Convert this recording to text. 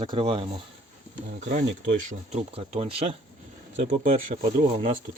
Закриваємо кранік, той, що трубка тоньша. Це по-перше. По-друге, у нас тут